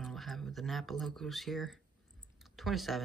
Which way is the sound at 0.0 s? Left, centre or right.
Centre.